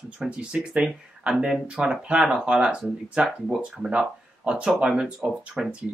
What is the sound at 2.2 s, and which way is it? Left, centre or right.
Speech, centre.